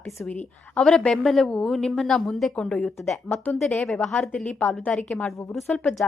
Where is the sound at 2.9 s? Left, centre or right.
Centre.